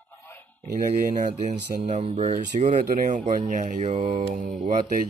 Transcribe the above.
Ilagay natin sa number. Siguro ito na yung kanya, yung wattage.